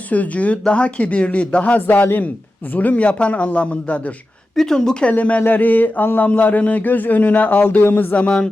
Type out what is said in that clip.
Sözcüğü daha kibirli, daha zalim, zulüm yapan anlamındadır. Bütün bu kelimeleri, anlamlarını göz önüne aldığımız zaman.